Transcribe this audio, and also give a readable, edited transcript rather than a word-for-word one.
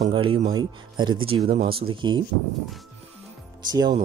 പങ്കാളിയുമായി രതിജീവിതം ആസ്വദിക്കുകയും ചെയ്യാവുന്നതാണ്.